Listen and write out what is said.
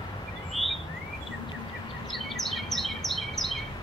(no speech)